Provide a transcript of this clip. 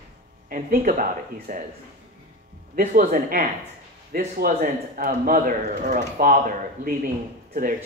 And think about it, he says. This was an ant. This wasn't a mother or a father leaving to their